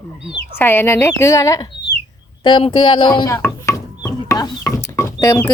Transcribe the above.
ใส่อันนั้นได้เกลือแล้ว เติมเกลือลง เติมเก